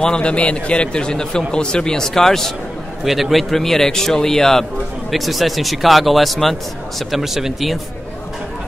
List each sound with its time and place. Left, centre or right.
0.0 s a man's voice: centre
3.1 s a man's voice: centre